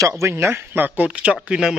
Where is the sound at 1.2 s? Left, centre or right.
Centre.